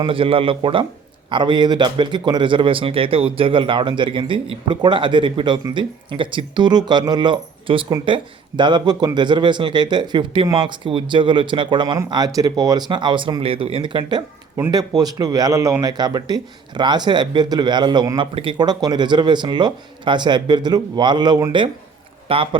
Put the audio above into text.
జిల్లాల్లో కూడా 65, 70కి కొన్ని రిజర్వేషన్లకి అయితే ఉద్యోగాలు రావడం జరిగింది. ఇప్పుడు కూడా అదే రిపీట్ అవుతుంది. ఇంకా చిత్తూరు, కర్నూలులో చూసుకుంటే దాదాపుగా కొన్ని రిజర్వేషన్లకి అయితే 50 మార్క్స్కి ఉద్యోగాలు వచ్చినా కూడా మనం ఆశ్చర్యపోవాల్సిన అవసరం లేదు. ఎందుకంటే ఉండే పోస్టులు వేలల్లో ఉన్నాయి కాబట్టి రాసే అభ్యర్థులు వేలల్లో ఉన్నప్పటికీ కూడా కొన్ని రిజర్వేషన్లో రాసే అభ్యర్థులు వాళ్ళలో ఉండే టాపర్.